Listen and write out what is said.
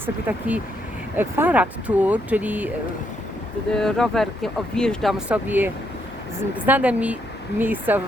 Sobie taki Fahrrad Tour, czyli rowerkiem objeżdżam sobie znane mi miejsca.